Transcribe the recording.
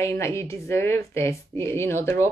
that you deserve this. You know, they're